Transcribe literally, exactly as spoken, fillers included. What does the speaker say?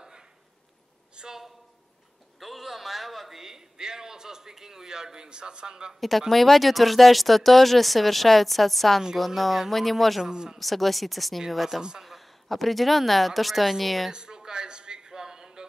Итак, майявади утверждают, что тоже совершают сатсангу, но мы не можем согласиться с ними в этом. Определенно, то, что они